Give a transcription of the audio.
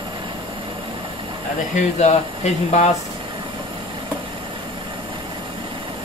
And here's the heating bath.